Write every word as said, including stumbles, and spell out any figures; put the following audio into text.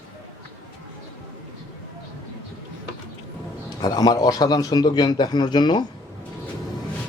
আর আমার অসাধারণ সৌন্দর্য দেখানোর জন্য।